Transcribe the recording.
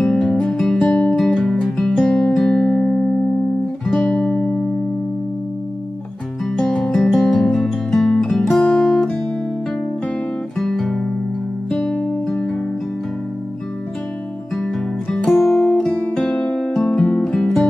(no speech)